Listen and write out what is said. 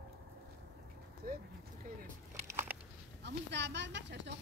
چه خیره. امو زحمت مکش.